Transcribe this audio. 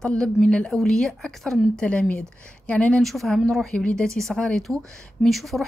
تتطلب من الأولياء أكثر من التلاميذ. يعني أنا نشوفها من روحي، وليداتي صغار et tout، من نشوف روحي.